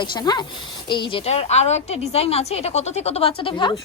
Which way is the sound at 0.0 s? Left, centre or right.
Centre.